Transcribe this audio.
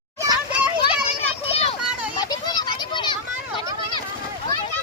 બધી.